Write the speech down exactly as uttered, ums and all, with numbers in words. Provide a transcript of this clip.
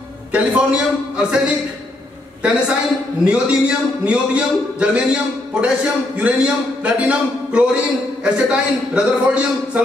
Californium, arsenic, tennessine, neodymium, niobium, germanium, potassium, uranium, platinum, chlorine, astatine, rutherfordium.